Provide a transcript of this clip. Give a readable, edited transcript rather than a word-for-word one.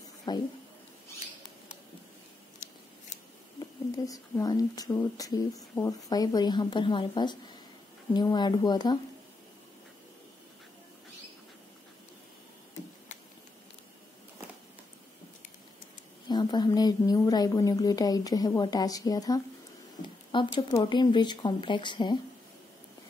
5, this 1 2 3 4 5, और यहाँ पर हमारे पास न्यू ऐड हुआ था। यहाँ पर हमने न्यू राइबोन्यूक्लियोटाइड जो है वो अटैच किया था। अब जो protein bridge complex है।